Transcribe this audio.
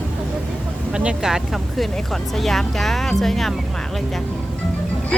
บรรยากาศค่ำคืนไอคอนสยามจ้า สวยงามมากๆเลยจ้ะ